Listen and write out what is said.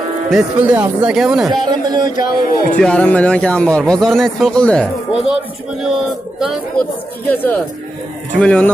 Nechi pul deyapsiz aka buni? 3,5 million kami bor. 3,5 million kam bor. Bozor nechi pul qildi? Bozor 3 milliondan 32 gacha. 3 milliondan.